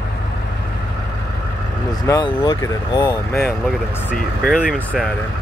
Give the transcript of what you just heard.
It does not look it at all. Man, look at that seat. Barely even sat in.